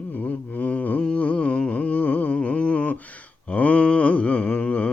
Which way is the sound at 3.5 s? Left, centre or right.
Left.